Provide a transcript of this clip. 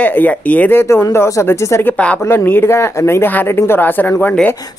ఏదైతే ఉందో సో అది వచ్చేసరికి పేపర్లో నీట్గా నీట్ హ్యాండ్ రైటింగ్తో రాశారనుకోండి.